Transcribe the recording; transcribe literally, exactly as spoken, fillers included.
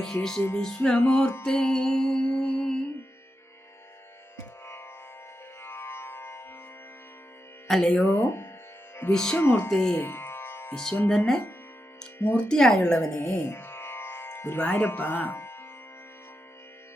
ബർഹിഷി വിശ്വമൂർത്തേ. അല്ലയോ വിശ്വമൂർത്തി, വിശ്വം തന്നെ മൂർത്തിയായുള്ളവനെ ഗുരുവായൂരപ്പ.